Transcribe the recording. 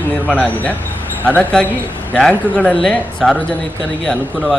ನಿರ್ಮಾಣ ಆಗಿದೆ. ಅದಕ್ಕಾಗಿ ಬ್ಯಾಂಕ್ಗಳಲ್ಲೇ ಸಾರ್ವಜನಿಕರಿಗೆ ಅನುಕೂಲವಾಗ.